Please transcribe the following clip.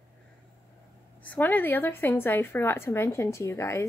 So one of the other things I forgot to mention to you guys